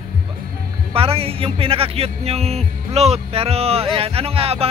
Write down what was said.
Parang yung pinaka-cute nyong float, pero yan, anong aabangan?